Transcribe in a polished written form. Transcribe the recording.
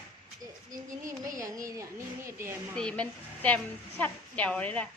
นี่ไม่อย่างนี้เนี่ย นี่แดงมา สีมันแจ่มชัดแจ๋วเลยแหละ